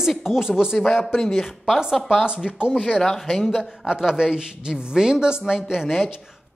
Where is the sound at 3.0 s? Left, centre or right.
Centre.